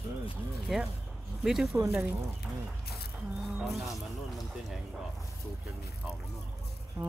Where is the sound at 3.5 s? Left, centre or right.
Centre.